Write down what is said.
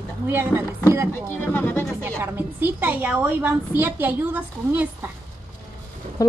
Muy agradecida con doña Carmencita, y ya hoy van 7 ayudas con esta.